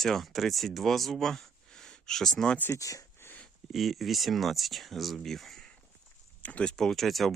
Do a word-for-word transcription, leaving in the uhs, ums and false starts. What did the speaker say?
Ця тридцять два зуба, шістнадцять і вісімнадцять зубів. Тобто, виходить,